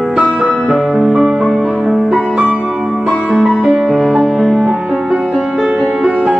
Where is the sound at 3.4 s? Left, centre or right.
Centre.